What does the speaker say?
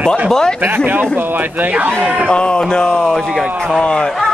Butt butt? Back elbow, I think. Oh no, she got caught.